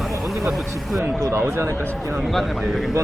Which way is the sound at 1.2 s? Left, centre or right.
Right.